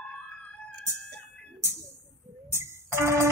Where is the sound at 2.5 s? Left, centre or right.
Right.